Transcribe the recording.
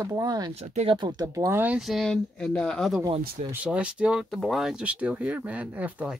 The blinds. I think I put the blinds in and the other ones there. So the blinds are still here, man. After like